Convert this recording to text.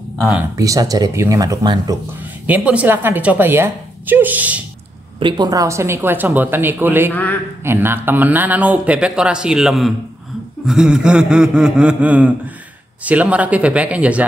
Ah, bisa jare biyunge mantuk-mantuk. Nggih pun silakan dicoba ya. Cus. Pripun raose niku eco mboten niku, Lik? Enak temenan anu bebek ora silem. Silem ora kuwi bebeke njajal.